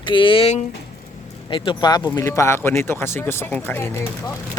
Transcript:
King. Ito pa, bumili pa ako nito kasi gusto kong kainin.